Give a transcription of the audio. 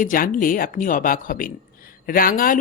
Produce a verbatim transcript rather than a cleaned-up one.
জানলে আপনি অবাক হবেন। রাঙা।